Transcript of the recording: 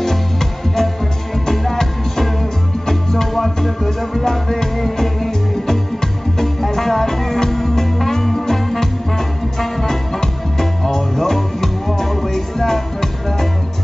Never treat me like you should. So what's the good of loving as I do? Although you always laugh and love.